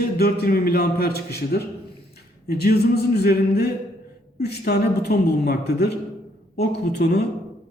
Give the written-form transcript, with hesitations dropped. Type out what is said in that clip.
420 mA çıkışıdır. Cihazımızın üzerinde 3 tane buton bulunmaktadır. Ok butonu,